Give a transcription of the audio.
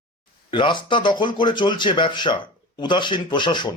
রাস্তা দখল করে চলছে ব্যবসা, উদাসীন প্রশাসন।